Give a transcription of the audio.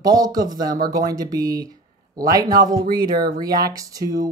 Bulk of them are going to be light novel reader reacts to